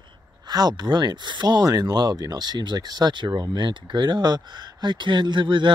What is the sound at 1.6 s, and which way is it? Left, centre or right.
Speech, right.